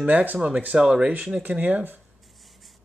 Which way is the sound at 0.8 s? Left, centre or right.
Centre.